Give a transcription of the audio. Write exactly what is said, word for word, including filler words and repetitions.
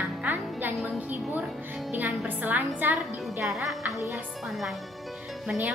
Dan menghibur dengan berselancar di udara alias online.